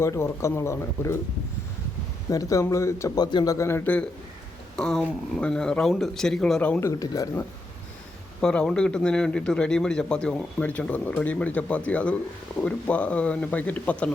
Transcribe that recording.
ഉറക്കാമെന്നുള്ളതാണ്. ഒരു നേരത്തെ നമ്മൾ ചപ്പാത്തി ഉണ്ടാക്കാനായിട്ട് പിന്നെ റൗണ്ട്, ശരിക്കുള്ള റൗണ്ട് കിട്ടില്ലായിരുന്നു. അപ്പോൾ റൗണ്ട് കിട്ടുന്നതിന് വേണ്ടിയിട്ട് റെഡിമെയ്ഡ് ചപ്പാത്തി മേടിച്ചുകൊണ്ട് വന്നു. റെഡിമെയ്ഡ് ചപ്പാത്തി അത് ഒരു പിന്നെ പാക്കറ്റ് 10 എണ്ണം.